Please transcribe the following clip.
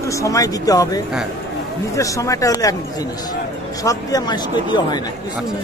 একটু সময় দিতে হবে। হ্যাঁ। নিজের সময়টা হলো এক জিনিস, সব দিয়ে মানুষকে দিয়ে হয় না, কিছু।